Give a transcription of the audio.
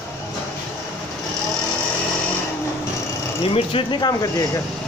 Limit switch नहीं काम करती है क्या?